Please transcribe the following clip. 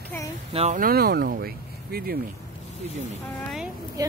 Okay. No, no, no, no way. Video me. Video me. Alright.